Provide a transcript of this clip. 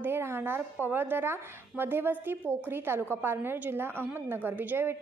राहणार पवळदरा, मध्यवस्ती, पोखरी, तालुका पारनेर, जिल्हा अहमदनगर. विजय.